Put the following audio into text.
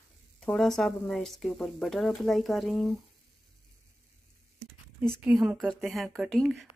थोड़ा सा अब मैं इसके ऊपर बटर अप्लाई कर रही हूँ। इसकी हम करते हैं कटिंग।